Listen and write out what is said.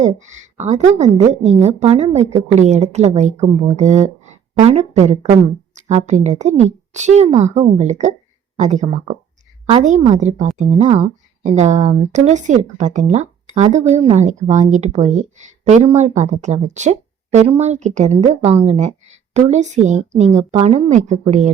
அதை வந்து நீங்கள் பணம் வைக்கக்கூடிய இடத்துல வைக்கும்போது பணப்பெருக்கம் அப்படின்றது நிச்சயமாக உங்களுக்கு அதிகமாகும். அதே மாதிரி பார்த்தீங்கன்னா இந்த துளசி இருக்குது பார்த்தீங்களா, அதுவையும் நாளைக்கு வாங்கிட்டு போய் பெருமாள் பாதத்தில் வச்சு பெருமாள் கிட்ட இருந்து வாங்கின துளசியை நீங்கள் பணம் வைக்கக்கூடிய